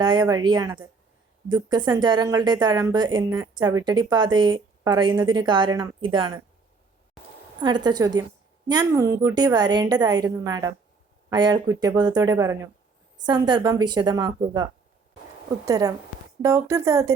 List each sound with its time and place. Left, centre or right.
0.0 s a woman's voice: centre
7.6 s a woman's voice: centre